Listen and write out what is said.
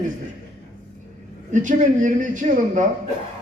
2022 yılında.